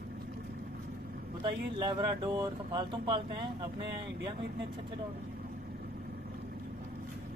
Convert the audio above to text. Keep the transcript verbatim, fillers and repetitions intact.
बताइए, लैब्राडोर सब फालतू में पालते हैं, अपने इंडिया में इतने अच्छे अच्छे डॉग हैं।